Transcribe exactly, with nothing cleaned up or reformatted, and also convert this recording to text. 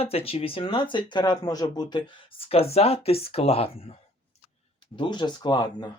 Чи вісімнадцять карат може бути, сказати складно. Дуже складно.